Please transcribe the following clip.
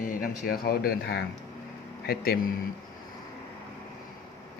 น้ำเชื้อเขาเดินทาง ให้เต็ม